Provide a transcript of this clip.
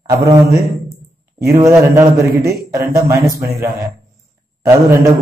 அப்புறம் வந்து 20 ரெண்டால் பெருக்கிட்டு ரெண்டாக மைனஸ் பண்ணிக்கிறாங்க. அதாவது ரெண்டை.